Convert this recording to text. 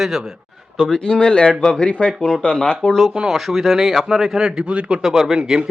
যাবে। তবে email add বা ভেরিফাইড কোনোটা না করলেও কোনো অসুবিধা নেই, আপনারা এখানে ডিপোজিট করতে পারবেন, গেম।